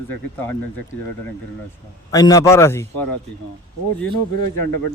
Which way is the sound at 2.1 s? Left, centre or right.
Centre.